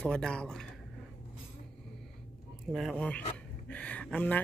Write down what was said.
For $1. That one. I'm not